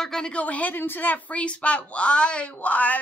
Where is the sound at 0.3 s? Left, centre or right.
Left.